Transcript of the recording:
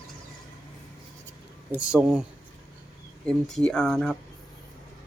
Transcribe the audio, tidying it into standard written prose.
เป็นทรง MTR นะครับ